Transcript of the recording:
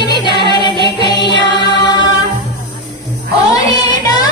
डहर देखैया। ओहे।